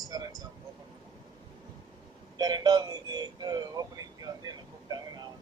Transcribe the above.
Restaurants அவங்க open பண்ணாங்க. இந்த ரெண்டாவது இதுக்கு ஓப்பனிங்க்கு வந்து என்னை கூப்பிட்டாங்க. நான்.